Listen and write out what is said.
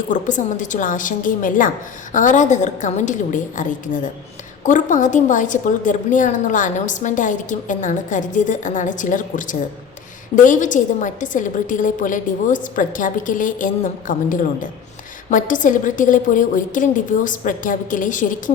കുറിപ്പ് സംബന്ധിച്ചുള്ള ആശങ്കയുമെല്ലാം ആരാധകർ കമൻറ്റിലൂടെ അറിയിക്കുന്നത്. കുറിപ്പ് ആദ്യം വായിച്ചപ്പോൾ ഗർഭിണിയാണെന്നുള്ള അനൗൺസ്മെൻ്റ് ആയിരിക്കും എന്നാണ് കരുതിയത് എന്നാണ് ചിലർ കുറിച്ചത്. ദയവ് ചെയ്ത് മറ്റ് സെലിബ്രിറ്റികളെ പോലെ ഡിവോഴ്സ് പ്രഖ്യാപിക്കല്ലേ എന്നും കമൻറ്റുകളുണ്ട്. മറ്റു സെലിബ്രിറ്റികളെ പോലെ ഒരിക്കലും ഡിവോഴ്സ് പ്രഖ്യാപിക്കല്ലേ, ശരിക്കും.